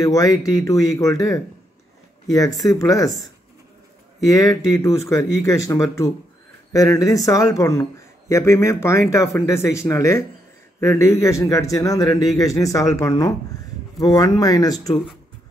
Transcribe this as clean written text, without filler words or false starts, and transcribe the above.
Y t2 equal to x plus a t2 square, equation number 2. இது ரெண்டுத்தையும் solve பண்ணணும். எப்பயுமே பாயிண்ட் ஆஃப் இன்டர்செக்ஷனாலே ரெண்டு ஈக்குவேஷன் கிடச்சதுன்னா அந்த ரெண்டு ஈக்குவேஷனையும் சால்வ் பண்ணணும். இப்போ 1 மைனஸ் 2.